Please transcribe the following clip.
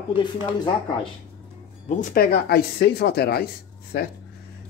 Poder finalizar a caixa. Vamos pegar as 6 laterais, certo?